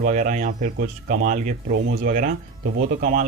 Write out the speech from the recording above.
वगैरह या फिर कुछ कमाल के प्रोमोज वगैरह, तो वो तो कमाल।